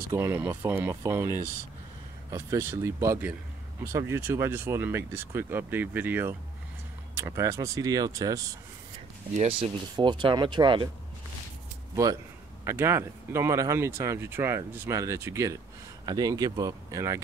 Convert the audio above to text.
What's going on with my phone? My phone is officially bugging. What's up, YouTube? I just wanted to make this quick update video. I passed my CDL test. Yes, it was the fourth time I tried it, but I got it. No matter how many times you try it, it just matters that you get it. I didn't give up, and I